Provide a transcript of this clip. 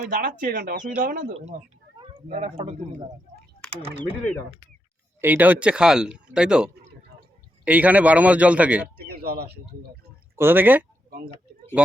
আমি দাঁড়াচ্ছি এখানটা, অসুবিধা হবে না তো? ফটো তুলবো। মিডিলেই দাঁড়া। এইটা হচ্ছে খাল, তাই তো? এইখানে 12 মাস জল থাকে। কোথা থেকে?